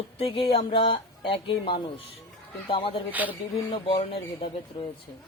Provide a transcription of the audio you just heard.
প্রত্যেকেই আমরা একই মানুষ, কিন্তু আমাদের ভিতরে বিভিন্ন বর্ণের ভেদাভেদ রয়েছে।